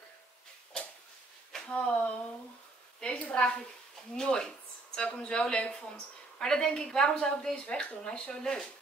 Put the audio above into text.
Oh, deze draag ik nooit. Terwijl ik hem zo leuk vond. Maar dan denk ik, waarom zou ik deze wegdoen? Hij is zo leuk.